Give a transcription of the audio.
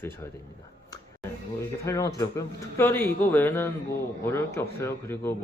있으셔야 됩니다. 네, 뭐 이렇게 설명을 드렸고요. 특별히 이거 외에는 뭐 어려울 게 없어요. 그리고.